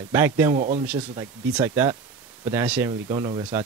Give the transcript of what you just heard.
Back then when all them shits was like beats like that, but then that shit didn't really go nowhere. So I